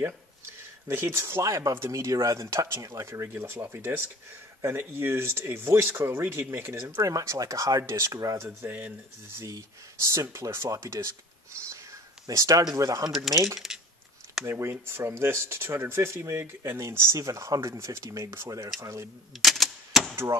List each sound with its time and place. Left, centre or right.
0.8 s speech: right
7.0 s speech: right
8.5 s speech: right
9.5 s speech: right
13.3 s speech: centre
13.6 s a sound: centre
14.4 s speech: right
17.6 s speech: right
19.4 s typewriter: centre